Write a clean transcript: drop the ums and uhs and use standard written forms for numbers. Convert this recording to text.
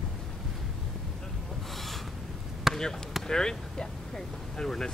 And you're Perry? Yeah, Perry. Edward, nice.